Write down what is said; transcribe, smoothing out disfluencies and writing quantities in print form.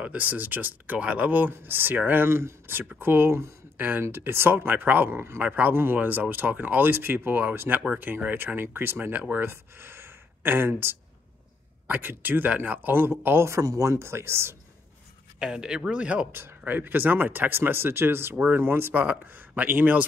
This is just GoHighLevel, CRM, super cool. And it solved my problem. My problem was I was talking to all these people, I was networking, right? Trying to increase my net worth. And I could do that now all from one place. And it really helped, right? Because now my text messages were in one spot, my emails